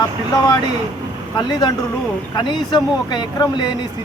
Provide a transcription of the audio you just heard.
ఆ పిల్లవాడి తల్లిదండ్రులు కనీసము ఒక ఎకరం లేని.